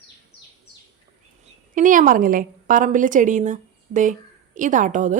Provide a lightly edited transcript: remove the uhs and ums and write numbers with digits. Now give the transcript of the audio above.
ഇനി ഞാൻ പറഞ്ഞില്ലേ പറമ്പിൽ ചെടിയെന്ന്, ദേ ഇതാട്ടോ അത്.